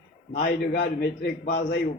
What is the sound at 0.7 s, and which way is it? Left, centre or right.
A man's voice, left.